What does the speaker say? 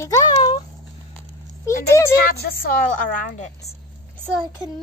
You go. We And then tap the soil around it. So I can.